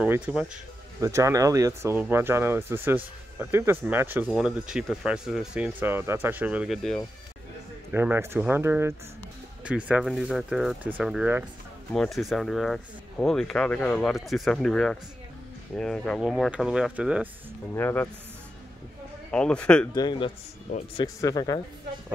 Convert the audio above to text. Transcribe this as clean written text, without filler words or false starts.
Way too much. The John Elliott's, the LeBron John Elliott's. This is, I think this matches one of the cheapest prices I've seen, so that's actually a really good deal. Air Max 200s, 270s right there, 270 Reacts, more 270 Reacts. Holy cow, they got a lot of 270 Reacts. Yeah, I got one more colorway after this. And yeah, that's all of it. Dang, that's what, 6 different kinds?